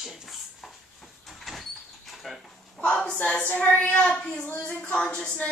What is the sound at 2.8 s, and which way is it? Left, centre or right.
A woman's voice, left.